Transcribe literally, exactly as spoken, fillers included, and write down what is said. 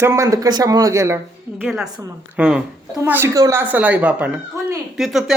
संबंध कशामुळे गेला? गेला संबंध. हं. तुम्हाला शिकवलं असेल आई बापानं. कोणी? तिथं त्या.